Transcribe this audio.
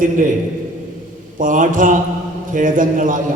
പാഠഭേദങ്ങളായ.